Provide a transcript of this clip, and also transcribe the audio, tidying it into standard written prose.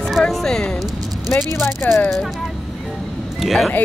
Person, maybe like a an